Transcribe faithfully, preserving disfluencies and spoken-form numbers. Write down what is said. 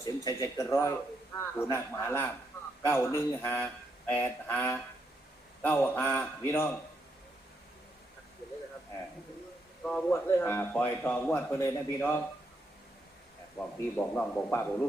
ษมชัยใจเกินร้อย ปูนาคมหาลาภเก้าหนึ่งห้าแปดห้า เก้าห้าพี่น้อง เขียนเลยนะครับ อ่า ต่อบวชเลยครับ อ่าปล่อยต่องวดไปเลยนะพี่น้อง บอกพี่บอกน้องบอกป้าบอกลุง